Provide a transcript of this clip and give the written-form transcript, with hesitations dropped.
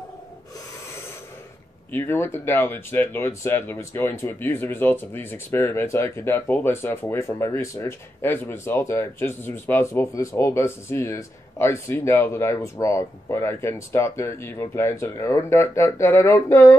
Even with the knowledge that Lord Saddler was going to abuse the results of these experiments, I could not pull myself away from my research. As a result, I am just as responsible for this whole mess as he is. I see now that I was wrong, but I can stop their evil plans alone. I don't know.